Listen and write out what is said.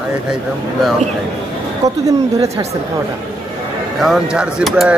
আগে খাইতাম, কিন্তু এখন খাই না। কতদিন ধরে ছাড়ছেন খাওয়াটা? এখন ছাড়ছি প্রায়।